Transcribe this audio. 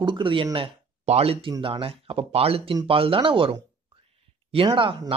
கொடுக்குறது என்ன? பாலித்தீன் தானே. அப்போ பாலித்தீன் பால் தானே வரும். என்னடா?